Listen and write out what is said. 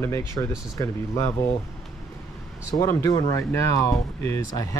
To make sure this is going to be level. So what I'm doing right now is I